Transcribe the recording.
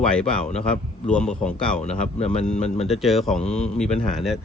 ไหวเปล่านะครับ รวมกับของเก่านะครับเนี่ยมันจะเจอของมีปัญหาเนี่ย